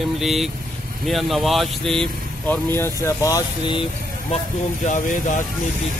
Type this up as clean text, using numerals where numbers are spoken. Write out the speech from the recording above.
League मियां नवाज शरीफ और मियां शहबाज शरीफ, मखदूम जावेद हाशमी की।